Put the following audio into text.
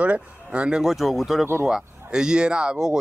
Tore, naende ngocha ogutore korwa eyio erabe.